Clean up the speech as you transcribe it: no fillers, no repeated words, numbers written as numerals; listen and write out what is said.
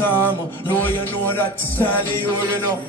No, you know that style, you know.